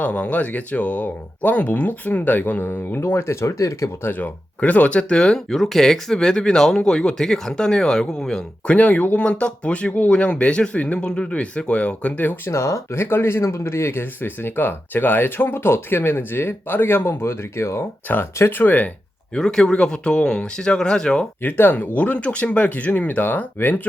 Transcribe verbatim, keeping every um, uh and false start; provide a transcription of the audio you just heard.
망가지겠죠. 꽉 못 묶습니다. 이거는 운동할 때 절대 이렇게 못하죠. 그래서 어쨌든 요렇게 X 매듭이 나오는 거 이거 되게 간단해요. 알고 보면 그냥 요것만 딱 보시고 그냥 매실 수 있는 분들도 있을 거예요. 근데 혹시나 또 헷갈리시는 분들이 계실 수 있으니까 제가 아예 처음부터 어떻게 매는지 빠르게 한번 보여드릴게요. 자, 최초에 요렇게 우리가 보통 시작을 하죠. 일단 오른쪽 신발 기준입니다. 왼쪽.